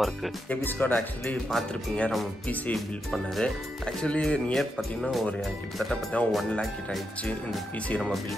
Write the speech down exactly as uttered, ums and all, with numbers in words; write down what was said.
இருக்கு. AB squad actually பார்த்துருப்பீங்க, நம்ம பிசி பில்ட் பண்ணது. ஆக்சுவலி நியர் பார்த்தீங்கன்னா ஒரு கிட்டத்தட்ட பார்த்தீங்கன்னா ஒன் லேக் கிட்ட ஆயிடுச்சு இந்த பிசி நம்ம பில்ட்.